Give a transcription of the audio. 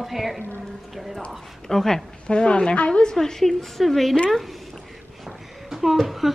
Hair and you need to get it off. Okay, put it on there. I was watching Serena. Well, her